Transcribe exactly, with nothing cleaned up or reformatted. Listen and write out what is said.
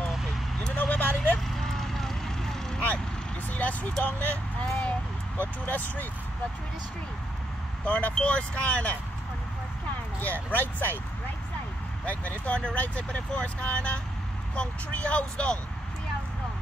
Okay. You don't know where Body live? No, no, we not know. Alright. You see that street down there? Uh, Go through that street. Go through the street. Turn the first corner. On the first corner. Yeah, right side. Right side. Right, when you turn the right side for the first corner, come three house down. Three house down.